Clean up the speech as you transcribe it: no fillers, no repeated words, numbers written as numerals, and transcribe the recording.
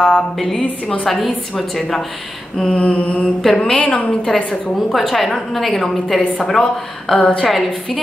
Bellissimo, sanissimo, eccetera. Per me non mi interessa comunque, cioè non è che non mi interessa, però cioè il fine.